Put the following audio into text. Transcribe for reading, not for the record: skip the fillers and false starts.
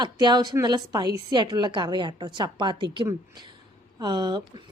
അത്യാവശ്യം നല്ല സ്പൈസി ആയിട്ടുള്ള കറിയാട്ടോ. ചപ്പാത്തിക്കും.